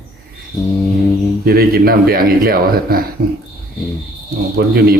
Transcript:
อืม สิได้กินน้ำแดงอีกแล้วว่าซั่นนะ โอ้ เพิ่นอยู่นี่